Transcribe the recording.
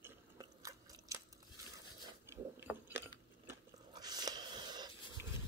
(no speech)